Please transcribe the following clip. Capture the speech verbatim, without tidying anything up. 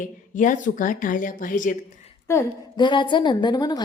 या चुका टाळल्या पाहिजेत. तर घराचं नंदनवन.